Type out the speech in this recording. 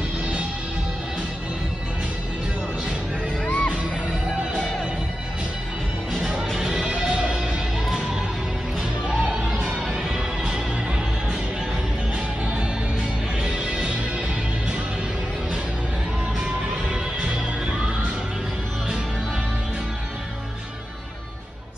Don't you, baby?